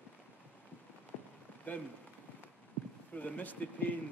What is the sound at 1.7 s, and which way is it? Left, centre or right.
Speech, left.